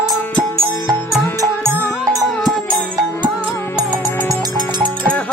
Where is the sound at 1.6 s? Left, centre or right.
Right.